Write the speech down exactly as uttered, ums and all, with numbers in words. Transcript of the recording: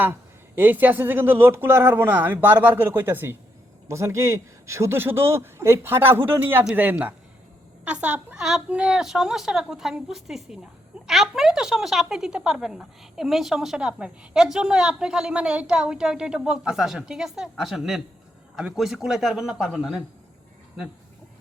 এই চ্যাসিসে কিন্তু load cooler হারবো না, আমি বারবার করে কইতাছি, বুঝছেন কি? শুধু শুধু এই ফাটা ফুটো নিয়ে আপনি যাইয়েন না। আচ্ছা, আপ- আপনার সমস্যাটা কোথায় আমি বুঝতেছি না। আপনারই তো সমস্যা, আপনি দিতে পারবেন না, মেইন সমস্যাটা আপনার, এর জন্যই আপনি খালি মানে এইটা ওইটা ওইটা ওইটা বলতেছেন। আচ্ছা, আসেন। ঠিক আছে, আসেন, নেন। আমি কইছি কুলাইতে পারবেন না, পারবেন না, নেন নেন।